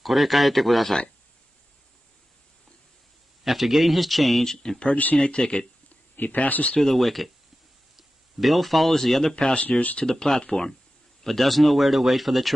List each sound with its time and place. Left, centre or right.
0.0 s speech: centre
3.4 s speech: centre
4.5 s speech: centre
4.8 s speech: left
5.1 s speech: centre
6.1 s speech: left
6.8 s speech: centre
9.4 s speech: left
10.0 s speech: centre
11.2 s speech: centre